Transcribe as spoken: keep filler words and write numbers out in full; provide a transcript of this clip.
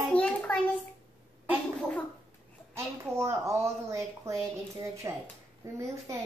Unicorn is And pour, and pour all the liquid into the tray. Remove the